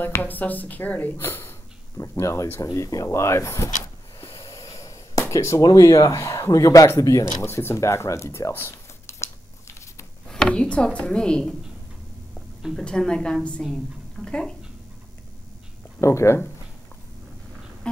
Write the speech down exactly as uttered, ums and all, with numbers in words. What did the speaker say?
I collect Social Security. McNally's gonna eat me alive. Okay, so when we uh, when we go back to the beginning, let's get some background details. Now you talk to me and pretend like I'm sane, okay? Okay.